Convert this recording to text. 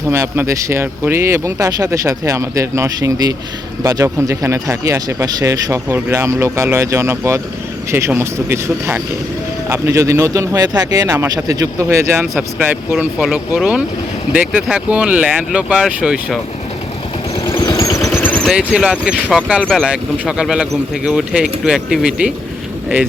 আপনাদের শেয়ার করি এবং তার সাথে সাথে আমাদের নরসিংদী বা যখন যেখানে থাকি আশেপাশের শহর, গ্রাম, লোকালয়, জনপদ সেই সমস্ত কিছু থাকে। আপনি যদি নতুন হয়ে থাকেন আমার সাথে যুক্ত হয়ে যান, সাবস্ক্রাইব করুন, ফলো করুন, দেখতে থাকুন ল্যান্ডলোপার শৈশব। তো এই ছিল আজকে সকালবেলা, একদম সকালবেলা ঘুম থেকে উঠে একটু অ্যাক্টিভিটি। এই।